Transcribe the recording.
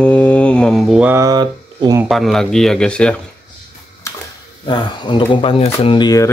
Membuat umpan lagi ya guys ya. Nah, untuk umpannya sendiri.